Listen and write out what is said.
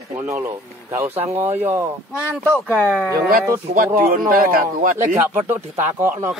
Ngono lho. Gak usah ngoyo. Ngantuk, guys. Ya ngantuk kuat diontel, gak kuat. Lek gak petuk ditakokno.